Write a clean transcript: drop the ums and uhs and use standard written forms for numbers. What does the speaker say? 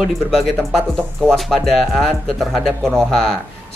Di berbagai tempat untuk kewaspadaan terhadap Konoha.